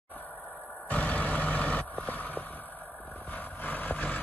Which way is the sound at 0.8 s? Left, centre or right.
Left.